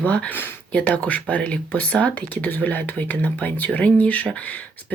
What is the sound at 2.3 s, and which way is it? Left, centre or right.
Speech, left.